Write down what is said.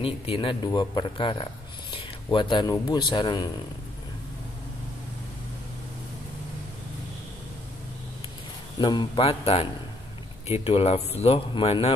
Tina dua perkara. Watanubu sareng nempatan itu lafzoh mana.